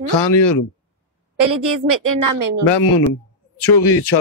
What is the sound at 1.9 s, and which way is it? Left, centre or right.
Speech, right.